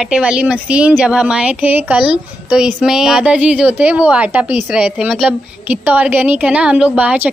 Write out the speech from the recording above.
आटे वाली मशीन, जब हम आए थे कल तो इसमें दादाजी जो थे वो आटा पीस रहे थे। मतलब कितना ऑर्गेनिक है ना, हम लोग बाहर।